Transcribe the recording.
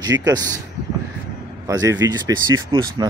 Dicas, fazer vídeos específicos na